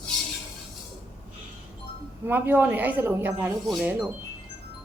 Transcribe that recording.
မမပြောနေအဲ့စလုံးကြီးကဘာလို့ဖို့လဲလို့။